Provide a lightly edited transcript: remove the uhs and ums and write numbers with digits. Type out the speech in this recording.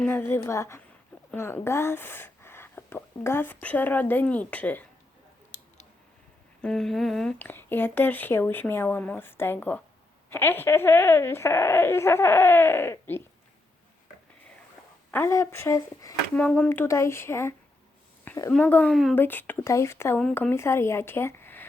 Nazywa gaz przyrodniczy. Mhm. Ja też się uśmiałam z tego. Hej, hej, hej, hej, hej. Ale mogą być tutaj w całym komisariacie.